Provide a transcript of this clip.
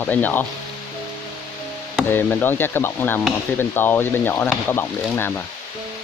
Bên nhỏ thì mình đoán chắc cái bọng nằm phía bên to, chứ bên nhỏ nó không có bọng để nó nằm rồi.